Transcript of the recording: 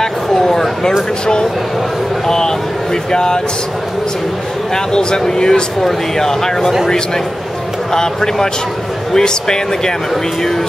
For motor control, we've got some Apples that we use for the higher level reasoning. Pretty much we span the gamut. We use